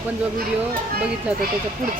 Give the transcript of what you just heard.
आपण जो व्हिडिओ बघितला होता त्याचा पुढचा.